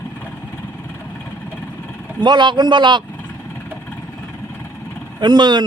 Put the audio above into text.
บ่ล็อก มันบ่ล็อก มันมื่น